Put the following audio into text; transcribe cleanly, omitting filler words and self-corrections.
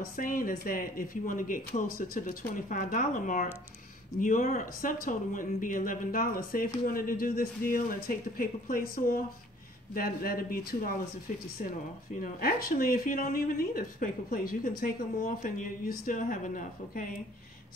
Was saying is that if you want to get closer to the $25 mark, your subtotal wouldn't be $11. Say if you wanted to do this deal and take the paper plates off, that'd be $2.50 off. You know, actually, if you don't even need the paper plates, you can take them off and you still have enough, okay?